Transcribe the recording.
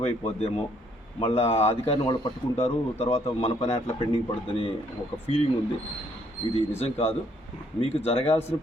అయిపోద్దేమో, మళ్ళా అధికారిని వాళ్ళు పట్టుకుంటారు, తర్వాత మన పని అట్లా పెండింగ్ పడుతుందని ఒక ఫీలింగ్ ఉంది. ఇది నిజం కాదు. మీకు జరగాల్సిన.